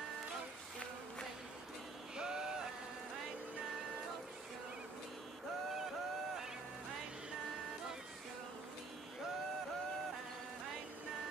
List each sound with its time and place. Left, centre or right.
2.1 s music: centre